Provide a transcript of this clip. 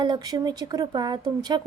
लक्ष्मीची कृपा तुमच्या.